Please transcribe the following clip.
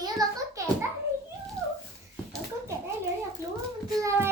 เราก็แกะได้แล้วเราก็แกะได้แล้วอยากรู้ว่ามันคืออะไร